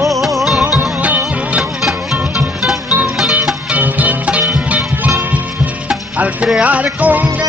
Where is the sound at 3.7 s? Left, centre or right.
Right.